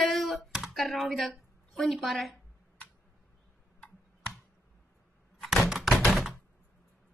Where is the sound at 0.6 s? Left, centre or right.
Centre.